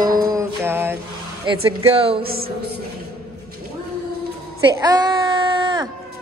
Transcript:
Oh God, it's a ghost. Say ah!